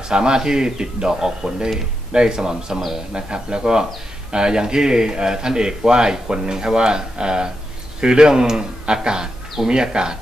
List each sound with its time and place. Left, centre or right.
0.1 s speech: centre